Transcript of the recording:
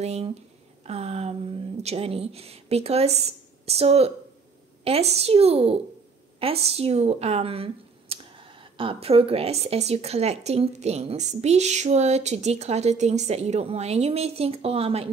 Journey, because so as you progress, as you're collecting things, be sure to declutter things that you don't want. And you may think, oh, I might